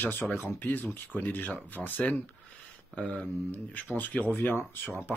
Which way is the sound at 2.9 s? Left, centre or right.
Left.